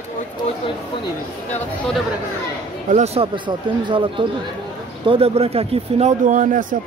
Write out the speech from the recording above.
8 cores disponíveis. Tem ela toda branca também. Olha só, pessoal, temos ela toda branca aqui. Final do ano, essa é a